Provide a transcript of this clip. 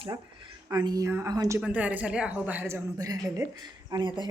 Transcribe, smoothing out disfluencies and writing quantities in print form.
आणि आहोंची पण तयारी झाली. आहो बाहेर जाऊन उभे राहिलेले आहेत आणि आता हे.